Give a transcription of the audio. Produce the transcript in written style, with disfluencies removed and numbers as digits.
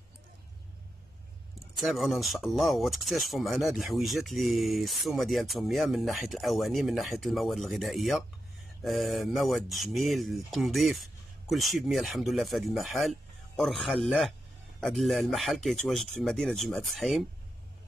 تابعونا ان شاء الله وتكتشفوا معنا هاد الحويجات اللي السومه ديالتهم 100 من ناحية الاواني، من ناحية المواد الغذائية، مواد تجميل، التنظيف، كل شيء ب100 الحمد لله في هذا المحل. ورخلاه هذا المحل كيتواجد في مدينة جمعه سحيم.